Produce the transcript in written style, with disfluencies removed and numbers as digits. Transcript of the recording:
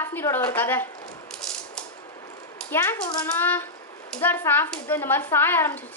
ஃபேஃப்னீரோட ஒரு கதை. ஏன் சொல்கிறேன்னா, இதோட ஃபேஃப்னீர் இந்த மாதிரி சாய ஆரம்பிச்சிருச்சு.